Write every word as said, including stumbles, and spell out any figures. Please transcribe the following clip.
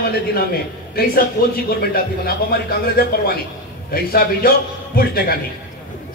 वाले दिन में कैसा कौन सी गवर्नमेंट आती, मतलब अब हमारी कांग्रेस है, परवाह नहीं, कैसा भी जो पूछने का नहीं।